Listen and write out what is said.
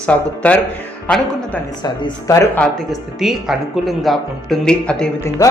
సాగుతారు. అనుకున్న దాన్ని సాధిస్తారు. ఆర్థిక స్థితి అనుకూలంగా ఉంటుంది. అదేవిధంగా.